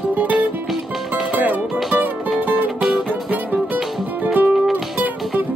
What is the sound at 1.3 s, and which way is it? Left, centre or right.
Music, right.